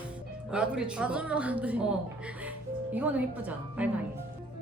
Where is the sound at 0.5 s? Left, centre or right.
Centre.